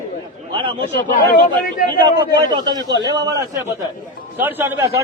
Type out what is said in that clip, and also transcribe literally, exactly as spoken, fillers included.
મારા મોટો બીજા કોઈ હોય તો તમે કહો, લેવા વાળા છે બધા. સડસઠ રૂપિયા.